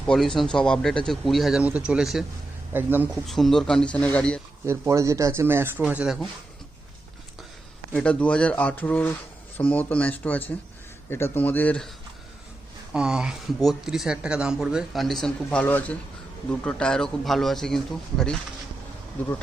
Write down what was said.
Pollution সব update আছে, 20,000 মতো চলেছে, একদম খুব সুন্দর কন্ডিশনের গাড়ি। এরপরে যেটা আছে ম্যাস্ট্রো আছে, দেখো এটা 2018-র সম্ভবত ম্যাস্ট্রো আছে। এটা তোমাদের 32,000 টাকা দাম পড়বে। কন্ডিশন খুব ভালো আছে, দুটো টায়ারও খুব ভালো আছে কিন্তু গাড়ি দুটো।